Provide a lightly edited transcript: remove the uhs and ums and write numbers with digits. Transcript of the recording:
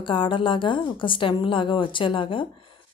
కాడలాగా ఒక స్టెమ్ లాగా వచ్చేలాగా.